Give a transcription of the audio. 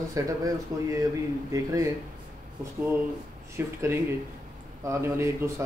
Setup है, उसको ये अभी देख रहे हैं, उसको शिफ्ट करेंगे आने वाले 1-2 साल।